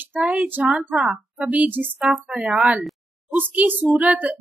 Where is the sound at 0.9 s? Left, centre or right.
Centre.